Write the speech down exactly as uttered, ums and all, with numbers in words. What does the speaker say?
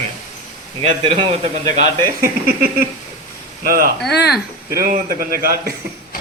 இங்க திருமுகத்தை கொஞ்சம் காட்டு. என்னதான்? ஆ. திருமுகத்தை கொஞ்சம் காட்டு.